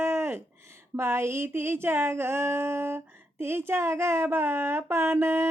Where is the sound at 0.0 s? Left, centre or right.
Right.